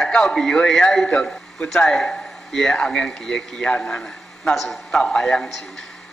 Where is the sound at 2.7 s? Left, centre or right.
Centre.